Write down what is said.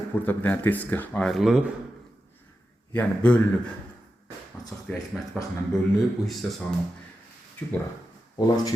Burada bir dənə deski ayrılıb, yəni bölünüb. Açıq deyək, mətbəxlə bölünüb, bu hissə salınıb ki, bura. Olar ki,